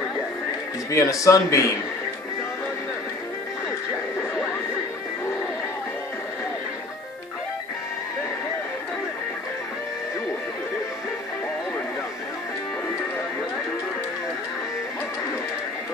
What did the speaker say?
He's being a sunbeam.